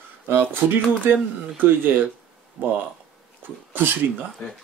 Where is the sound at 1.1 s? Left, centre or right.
Right.